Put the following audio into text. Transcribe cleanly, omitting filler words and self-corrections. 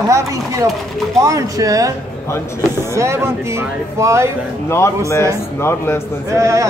Having here a puncher, 75. Not less than Yeah.